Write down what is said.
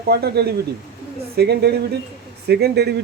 কয়টা derivative? Second derivative, second derivative.